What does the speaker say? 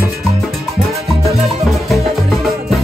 Palmitas arriba, palmitas arriba.